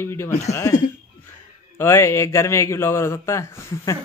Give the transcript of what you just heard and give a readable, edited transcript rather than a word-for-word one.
Video बना रहा है। ओए, एक घर में एक ही ब्लॉगर हो सकता है।